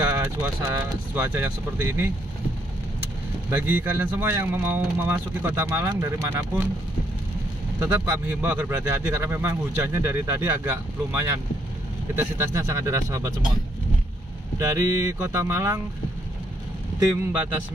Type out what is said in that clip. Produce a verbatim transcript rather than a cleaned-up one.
Cuaca, cuaca yang seperti ini, bagi kalian semua yang mau memasuki Kota Malang dari manapun, tetap kami himbau agar berhati-hati karena memang hujannya dari tadi agak lumayan, intensitasnya sangat deras sahabat semua. Dari Kota Malang, tim Batas.